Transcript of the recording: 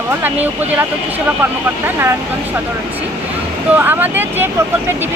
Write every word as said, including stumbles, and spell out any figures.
আমি উপজেলা তথ্য সেবা কর্মকর্তা, নারায়ণগঞ্জ সদর আছি। তো আমাদের যে প্রকল্পের ডিবি।